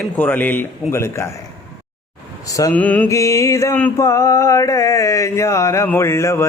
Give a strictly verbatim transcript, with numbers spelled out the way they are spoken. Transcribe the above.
குரலில் உங்களுக்காக. சங்கீதம் பாட ஞானமுள்ளவர்.